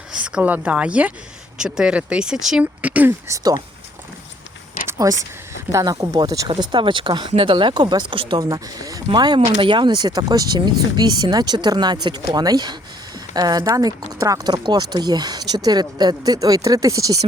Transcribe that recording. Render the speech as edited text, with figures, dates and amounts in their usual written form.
Складає 4100. Ось дана куботочка. Доставочка недалеко, безкоштовна. Маємо в наявності також ще Mitsubishi на 14 коней. Даний трактор коштує 4, ой, 3700.